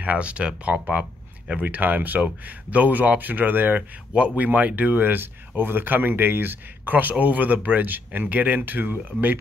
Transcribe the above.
Has to pop up every time. So those options are there. What we might do is over the coming days cross over the bridge and get into